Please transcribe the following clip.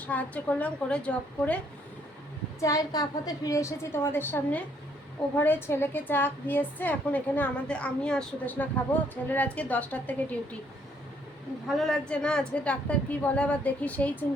সাহায্য করলাম, করে জব করে চায়ের কাপ হাতে ফিরে এসেছি তোমাদের সামনে। ও ঘরে ছেলেকে চা দিয়ে এসছে, এখন এখানে আমি আর সুদেষ্ণা খাবো। ছেলের আজকে 10টার থেকে ডিউটি। ভালো লাগছে না আজকে, ডাক্তার কি বলে আবার দেখি, সেই চিন্তা।